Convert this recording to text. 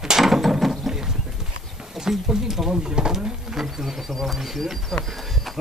Nie chcę tego. Znaczy podziękował, wziął, ale Kurtkę zapasowało się. Tak.